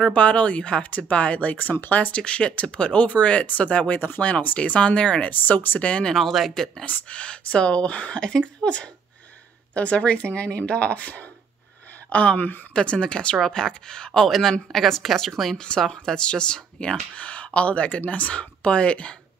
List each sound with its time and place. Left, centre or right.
0.0 s speech: left
0.8 s speech: left
5.3 s speech: left
5.8 s speech: left
6.1 s speech: centre
6.9 s speech: left
12.7 s speech: centre
15.5 s speech: centre
17.1 s speech: left